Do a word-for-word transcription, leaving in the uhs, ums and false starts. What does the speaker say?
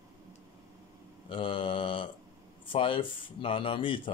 خمسة نانومتر.